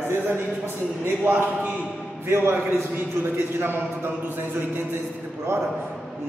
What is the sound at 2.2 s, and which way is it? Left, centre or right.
Speech, right.